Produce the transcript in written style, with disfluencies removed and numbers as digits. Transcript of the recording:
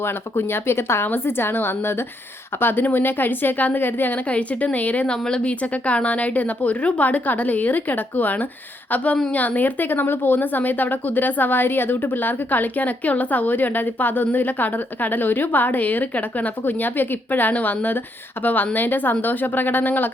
അപ്പോൾ കുഞ്ഞാപ്പിയൊക്കെ താമസിച്ചാണ് വന്നത്. അപ്പോൾ അതിന് മുന്നേ കഴിച്ചേക്കാന്ന് കരുതി അങ്ങനെ കഴിച്ചിട്ട് നേരെ നമ്മൾ ബീച്ചൊക്കെ കാണാനായിട്ട് ചെന്നപ്പോൾ ഒരുപാട് കടലേറി കിടക്കുവാണ്. അപ്പം ഞാൻ നേരത്തെയൊക്കെ നമ്മൾ പോകുന്ന സമയത്ത് അവിടെ കുതിര സവാരി അതുകൊണ്ട് പിള്ളേർക്ക് കളിക്കാനൊക്കെയുള്ള സൗകര്യം ഉണ്ടായിരുന്നു. ഇപ്പോൾ അതൊന്നുമില്ല, കടൽ ഒരുപാട് ഏറി കിടക്കുകയാണ്. അപ്പോൾ കുഞ്ഞാപ്പിയൊക്കെ ഇപ്പോഴാണ് വന്നത്. അപ്പോൾ വന്നതിന്റെ സന്തോഷ പ്രകടനങ്ങളൊക്കെ.